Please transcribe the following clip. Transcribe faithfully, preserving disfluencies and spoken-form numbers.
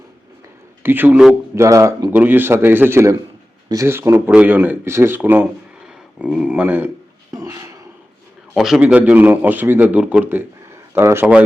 কিছু লোক যারা গুরুজির সাথে এসেছিলেন বিশেষ কোনো প্রয়োজনে, বিশেষ কোনো মানে অসুবিধার জন্য, অসুবিধা দূর করতে, তারা সবাই।